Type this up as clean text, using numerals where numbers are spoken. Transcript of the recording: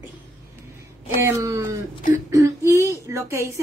Y lo que hice